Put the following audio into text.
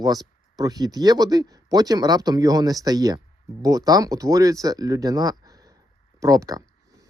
У вас прохід є води, потім раптом його не стає, бо там утворюється льодяна пробка.